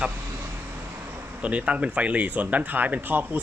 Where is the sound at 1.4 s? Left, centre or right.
Right.